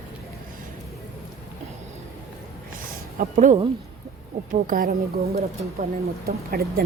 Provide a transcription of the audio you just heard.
అప్పుడు ఉప్పు కారం ఈ గోంగూర పులుపు అనేది మొత్తం పడుద్ది.